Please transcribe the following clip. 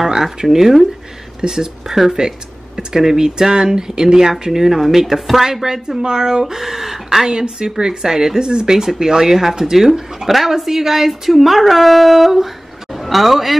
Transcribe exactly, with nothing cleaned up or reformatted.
Afternoon. This is perfect. It's gonna be done in the afternoon. I'm gonna make the fry bread tomorrow. I am super excited. This is basically all you have to do. But I will see you guys tomorrow. O M.